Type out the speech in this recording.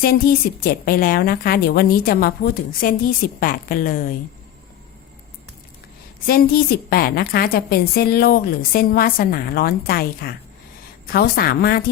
ส้นที่ 17 ไปแล้วนะคะ เดี๋ยววันนี้จะมาพูดถึงเส้นที่ 18 กันเลย เส้นที่ 18 นะคะ จะเป็นเส้นโลกหรือเส้นวาสนาร้อนใจค่ะ เขาสามารถที่